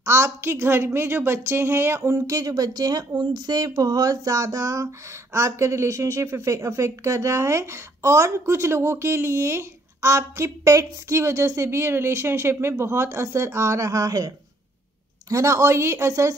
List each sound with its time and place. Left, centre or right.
0.0 s speech: right